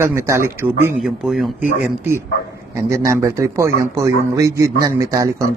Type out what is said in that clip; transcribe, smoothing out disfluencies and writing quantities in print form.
Metallic tubing, yun po yung EMT. And then number 3 po, yun po yung rigid non-metallic.